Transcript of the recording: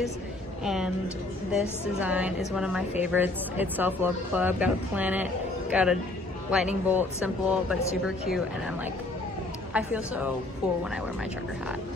And this design is one of my favorites. It's Self Love Club, got a planet, got a lightning bolt, simple but super cute. And I'm like, I feel so cool when I wear my trucker hat.